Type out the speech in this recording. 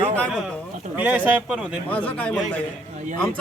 काय म्हणतो? PI साहेब पण होते. माझं काय म्हणणं आहे, आमचा.